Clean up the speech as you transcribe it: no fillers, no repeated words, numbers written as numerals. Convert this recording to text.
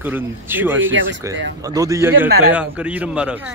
그런 치유할 수 있을 거야. 너도 이야기할 거야? 그래, 이름 말하고.